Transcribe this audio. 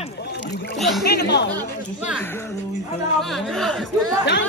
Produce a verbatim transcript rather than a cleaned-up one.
Animal. Don't.